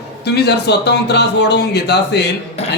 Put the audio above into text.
तुम्ही जर स्वतःहून त्रास वाढवून घेत असेल.